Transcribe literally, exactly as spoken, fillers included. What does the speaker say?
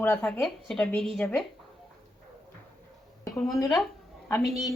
মোড়া থাকে সেটা বেরিয়ে যাবে। দেখুন বন্ধুরা, আমি নিয়ে।